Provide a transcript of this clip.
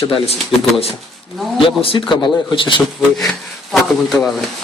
Що далі відбулося? Ну, Я був свідком, але я хочу, щоб ви прокоментували.